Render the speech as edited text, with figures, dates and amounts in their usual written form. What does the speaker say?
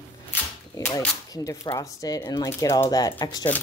You like can defrost it and like get all that extra